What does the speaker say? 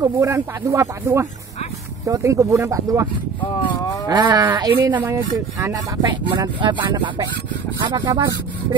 Kuburan Pak Tua, Pak Tua. Syuting kuburan Pak Tua. Oh. Nah, ini namanya anak Pak Pek, menantu anak Pak Pek. Apa kabar?